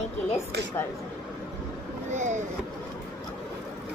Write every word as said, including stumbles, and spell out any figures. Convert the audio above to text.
के लिए स्टिकर्स।